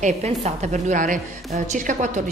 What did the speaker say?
È pensata per durare circa 14